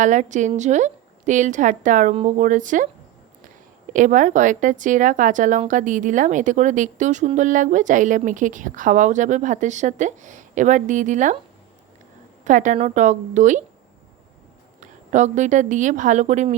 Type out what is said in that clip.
Colour change হয়ে তেল ছাড়তে আরম্ভ করেছে। এবার কয়েকটা চেরা কাঁচা লঙ্কা দিয়ে দিলাম, এতে করে দেখতেও সুন্দর লাগবে, চাইলে মেখে খাওয়াও যাবে ভাতের সাথে। এবার দিয়ে দিলাম ফ্যাটানো টক দই। টক দইটা দিয়ে ভালো করে।